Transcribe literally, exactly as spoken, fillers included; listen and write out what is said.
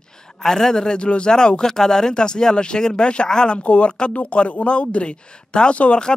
Carada ra-iisul wasaaraha uu ka qaaday arrintaas ayaa la sheegay in beesha caalamka warqad u qoray una u diray, taasoo warqad.